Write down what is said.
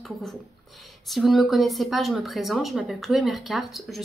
Pour vous. Si vous ne me connaissez pas, je me présente, je m'appelle Chloé Merckaert, je